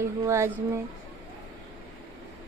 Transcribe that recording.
हूँ आज मैं।